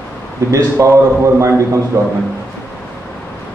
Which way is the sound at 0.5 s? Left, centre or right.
Right.